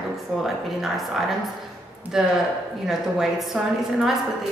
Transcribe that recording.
Look for like really nice items. The, you know, the way it's sewn isn't nice, but